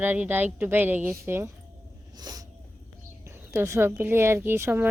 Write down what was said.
একটু বাইরে গেছে। তো সব মিলিয়ে আর কি সময়।